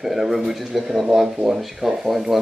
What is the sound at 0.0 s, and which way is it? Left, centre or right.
Speech, centre.